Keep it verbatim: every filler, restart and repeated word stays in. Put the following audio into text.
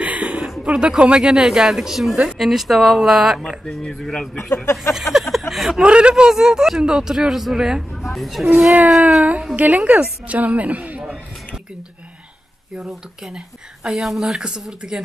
Burada Komagene'ye geldik şimdi. Enişte valla. Damat beyin yüzü biraz düştü. Morali bozuldu. Şimdi oturuyoruz buraya. Yeah. Gelin kız. Canım benim. Bir gündü be. Yorulduk gene. Ayağımın arkası vurdu gene.